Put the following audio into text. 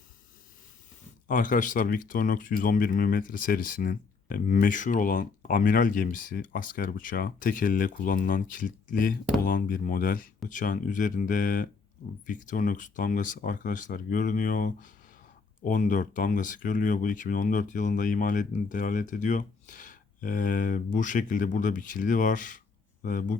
Arkadaşlar, Victorinox 111 mm serisinin meşhur olan amiral gemisi asker bıçağı, tek elle kullanılan kilitli olan bir model. Bıçağın üzerinde Victorinox damgası arkadaşlar görünüyor. 14 damgası görülüyor. Bu 2014 yılında imal edildiğini delalet ediyor. Bu şekilde burada bir kilidi var. Bu